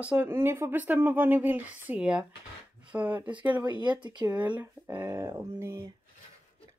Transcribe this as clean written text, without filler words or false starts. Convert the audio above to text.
Alltså ni får bestämma vad ni vill se. För det skulle vara jättekul om ni.